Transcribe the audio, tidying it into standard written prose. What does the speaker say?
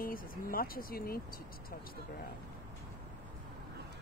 Knees as much as you need to touch the ground.